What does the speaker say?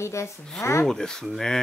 ですね。そうですね。